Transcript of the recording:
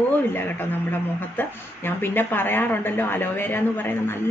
ഇല്ല കേട്ടോ നമ്മുടെ മുഖത്ത്. ഞാൻ പിന്നെ പറയാറുണ്ടല്ലോ, അലോവേര എന്ന് പറയുന്ന നല്ല